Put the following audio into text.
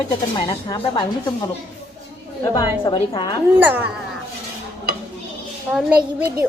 เจอกันใหม่นะคะบ๊ายบายคุณผู้ชมค่ะลูก บ๊ายบาย สวัสดีครับ Nah. I'll make video.